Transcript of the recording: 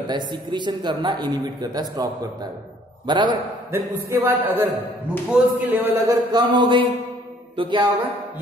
करता है, सिक्रीशन करना इनहिबिट करता है, स्टॉप करता है, बराबर। Then उसके बाद अगर ग्लूकोज की लेवल अगर कम हो गई तो क्या होगा?